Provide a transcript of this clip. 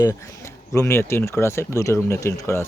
Room নিয়ে একটি unit করা আছে, দুটো রুম নিয়ে একটি ইউনিট করা আছে।